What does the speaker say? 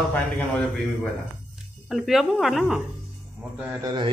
ପାନି ଟିକେ ନଉଛେ, ପିଇବି ପହେଲା। ପାନି ପିଅବ, ଆନ। ମୋରଟା ଏଟାରେ।